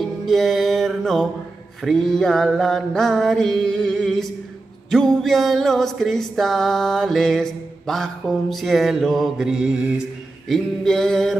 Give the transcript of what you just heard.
Invierno, fría la nariz, lluvia en los cristales, bajo un cielo gris. Invierno.